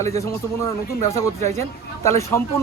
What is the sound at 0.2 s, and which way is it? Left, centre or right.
Speech, centre.